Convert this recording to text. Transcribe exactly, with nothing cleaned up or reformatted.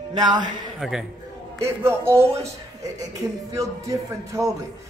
Now, Okay. it will always, it, it can feel different totally.